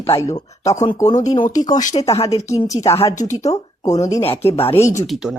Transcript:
Pile, তখন কোনদিন অতি কষ্টে তাহাদের কিঞ্চিৎ আহার জুটিত, কোনদিন একেবারেই জুটিত না।